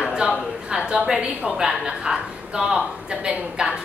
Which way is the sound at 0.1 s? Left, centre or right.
Centre.